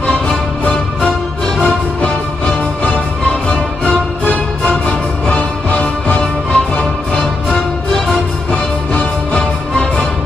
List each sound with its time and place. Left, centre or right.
0.1 s music: centre
2.0 s music: left
3.3 s music: centre
8.5 s music: left